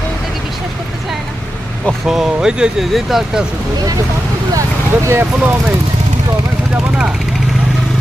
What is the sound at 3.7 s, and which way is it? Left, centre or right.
Speech, right.